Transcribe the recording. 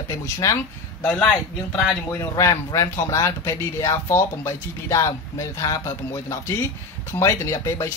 ពេល1ឆ្នាំដោយឡែកយើងប្រើជាមួយនឹង RAM ធម្មតាប្រភេទ DDR4 8GB ដើមមានន័យថាប្រើ6ដល់ 10G ថ្មីធានាពេល3។